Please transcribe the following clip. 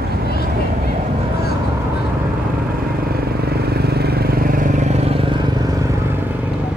(no speech)